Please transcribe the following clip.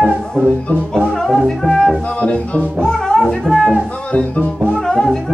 Tamarindo. 1, 2 y 3. Tamarindo. 1, 2 y 3. Tamarindo. 1, 2 y 3.